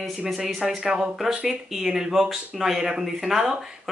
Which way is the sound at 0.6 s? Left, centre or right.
Right.